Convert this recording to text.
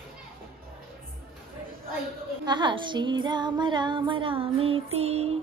ఆహా, శ్రీరామ రామ రామేతి.